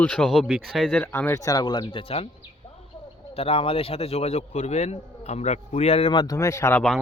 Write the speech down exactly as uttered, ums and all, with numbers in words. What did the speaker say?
সহ বিগ সাইজের আমের চারাগুলা নিতে চান, তারা আমাদের সাথে যোগাযোগ করবেন। আমরা কুরিয়ারের মাধ্যমে সারা বাংলা।